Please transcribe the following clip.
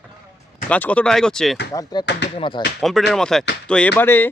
কাজ কতটা এগোচ্ছে? কাজ প্রায় কমপ্লিটের মাথায়। কমপ্লিটের মাথায়। তো এবারে